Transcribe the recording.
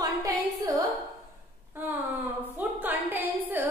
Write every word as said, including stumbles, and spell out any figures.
Contains food contains.